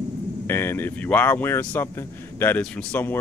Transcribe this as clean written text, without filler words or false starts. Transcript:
And if you are wearing something that is from somewhere